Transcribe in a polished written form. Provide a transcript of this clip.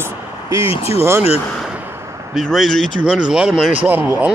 E200, these Razor E200s, a lot of them are interswappable. I'm